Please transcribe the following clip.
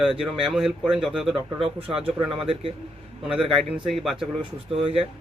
যেরকম ম্যামও হেল্প করেন, যথাযথ ডক্টররাও খুব সাহায্য করেন আমাদেরকে। ওনাদের গাইডেন্সেই বাচ্চাগুলোকে সুস্থ হয়ে যায়।